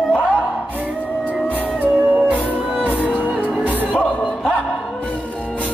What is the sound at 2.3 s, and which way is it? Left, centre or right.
Music, right.